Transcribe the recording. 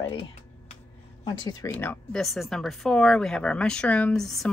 Ready. 1, 2, 3. No, this is number 4. We have our mushrooms, some